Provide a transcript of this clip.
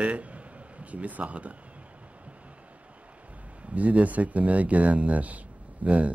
Kimi sahada. Bizi desteklemeye gelenler ve